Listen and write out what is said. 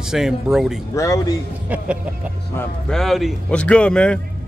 Saying Brody. Brody. My Brody. What's good, man?